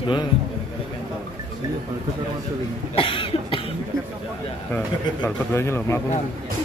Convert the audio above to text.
Iya, balbet orang Mas ini. Nah, balbet wae lho mlaku.